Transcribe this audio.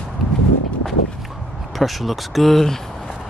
Pressure looks good.